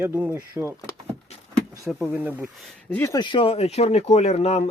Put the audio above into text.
Я думаю, що все повинно бути. Звісно, що чорний колір нам.